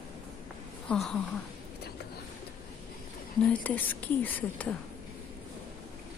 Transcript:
Ага. Но это эскиз, это.